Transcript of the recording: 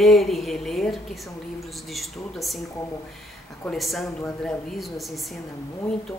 Ler e reler, que são livros de estudo, assim como a coleção do André Luiz nos ensina muito.